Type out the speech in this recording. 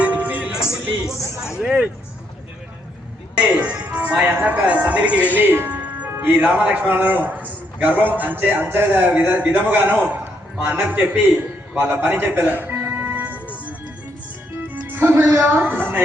మా అన్న సన్నిధికి వెళ్ళి ఈ రామలక్ష్మణులను గర్వం అంచే విధముగాను మా అన్నకు చెప్పి వాళ్ళ పని చెప్పేదాను. అన్నయ్య.